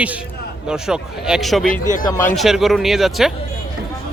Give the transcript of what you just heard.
দর্শক, 120 দিয়ে একটা মাংসের গরু নিয়ে যাচ্ছে।